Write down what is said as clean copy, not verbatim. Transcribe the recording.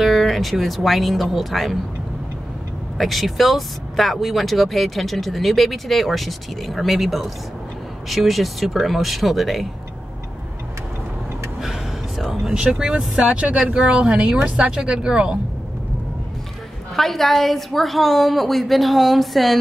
And she was whining the whole time. Like, she feels that we went to go pay attention to the new baby today, or she's teething, or maybe both. She was just super emotional today. So, and Shukri was such a good girl, honey. You were such a good girl. Hi, you guys. We're home. We've been home since